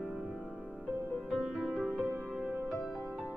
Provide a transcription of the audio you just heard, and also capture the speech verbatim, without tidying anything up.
(no speech)